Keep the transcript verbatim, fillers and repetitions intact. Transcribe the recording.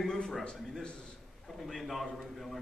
Move for us. I mean, this is a couple million dollars worth of L M.